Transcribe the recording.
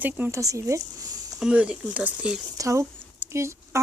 Yumurtası gibi. Ama ördek yumurtası değil. Tavuk yüz.